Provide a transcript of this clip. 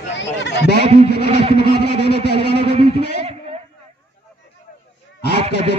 बहुत ही जबरदस्त मुकाबला दोनों पहलवानों के बीच में। आज का।